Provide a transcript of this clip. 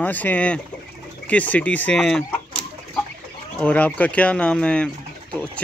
कहाँ से हैं, किस सिटी से हैं और आपका क्या नाम है। तो।